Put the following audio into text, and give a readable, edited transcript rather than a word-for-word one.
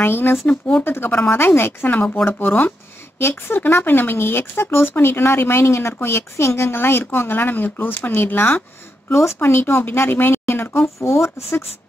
மைனஸ்னு போட்டதுக்கு அப்புறமா தான் இந்த எக்ஸை நம்ம போட போகிறோம். எக்ஸ் இருக்குன்னா அப்போ நம்ம இங்கே எக்ஸை க்ளோஸ் பண்ணிட்டோம்னா ரிமைனிங் என்ன இருக்கும்? எக்ஸ் எங்கெங்கெல்லாம் இருக்கோ அங்கெல்லாம் நம்ம இங்கே க்ளோஸ் பண்ணிடலாம். க்ளோஸ் பண்ணிட்டோம் அப்படின்னா ரிமைனிங் என்ன இருக்கும்? 4 6.